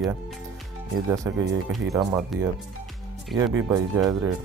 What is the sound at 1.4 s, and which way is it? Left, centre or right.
Speech, right.